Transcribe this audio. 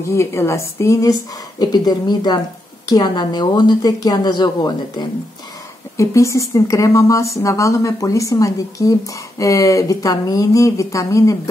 Ελαστίνης, επιδερμίδα και ανανεώνεται και αναζωογόνεται. Επίσης στην κρέμα μας να βάλουμε πολύ σημαντική βιταμίνη, βιταμίνη.